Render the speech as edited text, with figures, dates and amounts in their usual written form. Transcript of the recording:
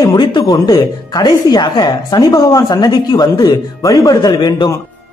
முடித்துக் கொண்டு கடைசியாக சனி பகவான் சன்னதிக்கு வந்து வழிபடுதல் வேண்டும்.